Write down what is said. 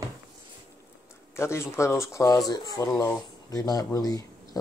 Got these from Plato's Closet for the low. They're not really,